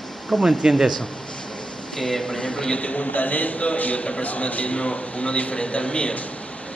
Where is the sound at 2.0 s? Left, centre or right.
Centre.